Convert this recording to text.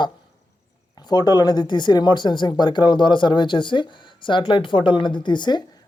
ఫోటోలు అనేది తీసి రిమోట్ సెన్సింగ్ పరికరాల ద్వారా సర్వే చేసి శాటిలైట్ ఫోటోలు అనేది తీసి.